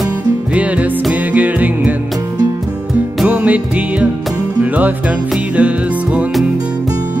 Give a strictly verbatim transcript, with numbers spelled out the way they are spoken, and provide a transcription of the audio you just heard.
wird es mir gelingen. Nur mit dir läuft dann vieles rund.